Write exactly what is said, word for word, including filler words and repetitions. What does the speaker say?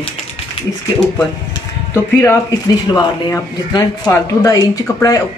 इसके ऊपर। तो फिर आप इतनी शलवार लें, आप जितना फालतू ढाई इंच कपड़ा है।